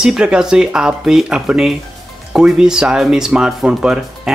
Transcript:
इसी प्रकार से आप भी अपने कोई भी Xiaomi smartphone पर।